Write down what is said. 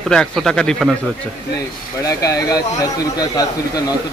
100 টাকা ডিফারেন্স রয়েছে। नहीं, बड़ा का आएगा 600 रुपया, 700 रुपया, 900।